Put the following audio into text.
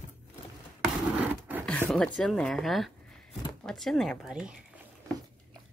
What's in there, huh? What's in there, buddy?